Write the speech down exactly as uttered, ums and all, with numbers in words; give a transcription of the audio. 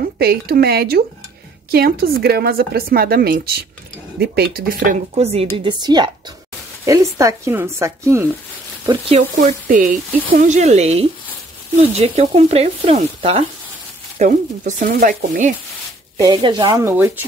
Um peito médio, quinhentos gramas aproximadamente, de peito de frango cozido e desfiado. Ele está aqui num saquinho porque eu cortei e congelei no dia que eu comprei o frango, tá? Então, você não vai comer, pega já à noite.